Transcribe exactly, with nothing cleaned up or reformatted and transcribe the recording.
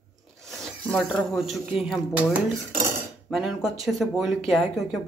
मटर हो चुकी हैं बॉइल्ड। मैंने उनको अच्छे से बॉईल किया है क्योंकि।